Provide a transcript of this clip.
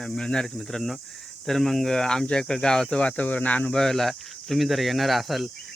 मिळणार आहेत मित्रांनो. तर मग आमच्या इकडं गावाचं वातावरण अनुभवायला तुम्ही जर येणार असाल.